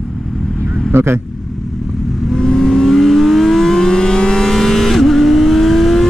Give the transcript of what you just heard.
Okay.